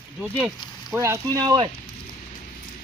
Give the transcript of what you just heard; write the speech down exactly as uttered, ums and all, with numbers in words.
જોજે, કોઈ આવતું ના હોય.